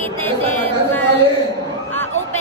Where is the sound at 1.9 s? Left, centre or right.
Centre.